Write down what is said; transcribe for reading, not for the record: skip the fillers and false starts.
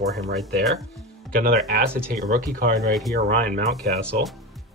For him right there. Got another acetate rookie card right here, Ryan Mountcastle.